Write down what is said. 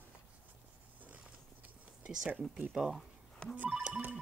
To certain people.